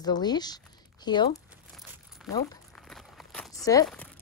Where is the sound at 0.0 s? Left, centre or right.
Centre.